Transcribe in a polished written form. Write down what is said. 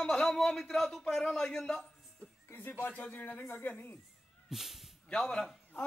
भला मुआ मित्रा, तू पैरां लाई जंदा। किसी पाछा जीना नहीं लग्या नहीं। क्या भला?